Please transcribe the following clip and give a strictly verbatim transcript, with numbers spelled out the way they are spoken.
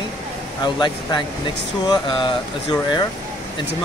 I would like to thank NexTour, uh, Azur Air, Intiman.